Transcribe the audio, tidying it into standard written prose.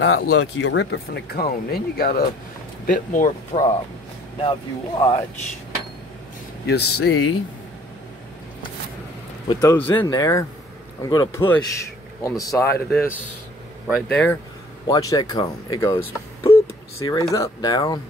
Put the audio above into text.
Not lucky, you'll rip it from the cone. Then you got a bit more of a problem. Now, if you watch, you'll see with those in there, I'm going to push on the side of this right there. Watch that cone. It goes poop, see, raise up, down.